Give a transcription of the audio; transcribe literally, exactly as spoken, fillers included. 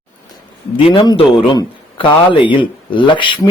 தினம்தோறும் காலையில் லக்ஷ்மி.